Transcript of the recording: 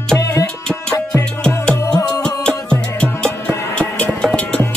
اکھڑوں روز روندن۔